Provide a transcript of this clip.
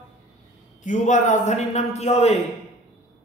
কিউবার রাজধানীর নাম কি হবে?